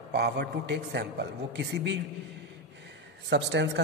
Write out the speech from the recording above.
Power to take sample. वो किसी भी सब्सटेंस का।